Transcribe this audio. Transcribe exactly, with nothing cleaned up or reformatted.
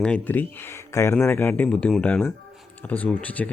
ഇത്തിരി കയറുന്നതിനെക്കാട്ടിയും ബുദ്ധിമുട്ടാണ്. അപ്പോൾ സൂക്ഷിച്ചൊക്കെ.